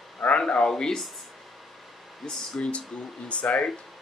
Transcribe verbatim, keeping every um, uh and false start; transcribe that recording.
Around our waist, this is going to go inside.